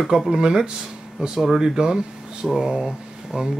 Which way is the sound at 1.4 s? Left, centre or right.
Centre.